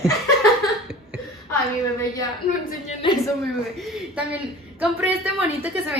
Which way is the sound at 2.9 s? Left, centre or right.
Centre.